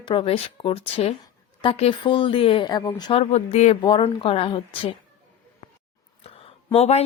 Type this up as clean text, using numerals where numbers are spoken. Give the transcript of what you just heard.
প্রবেশ করছে। তাকে ফুল দিয়ে এবং শরবত দিয়ে বরণ করা হচ্ছে। মোবাইল।